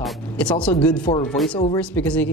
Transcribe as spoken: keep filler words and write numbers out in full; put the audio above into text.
It's also good for voiceovers because you